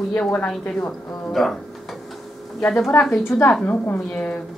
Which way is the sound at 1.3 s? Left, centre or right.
Centre.